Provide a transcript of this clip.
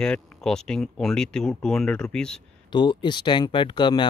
है, costing only 200 rupees. तो इस टैंक पैड का मैं